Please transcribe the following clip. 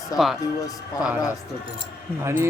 7 दिवस पारा असतो तो. आणि.